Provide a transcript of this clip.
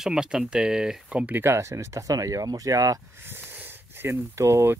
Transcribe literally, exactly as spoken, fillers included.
Son bastante complicadas en esta zona. Llevamos ya ciento